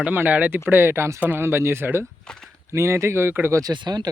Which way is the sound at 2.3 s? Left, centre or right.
Centre.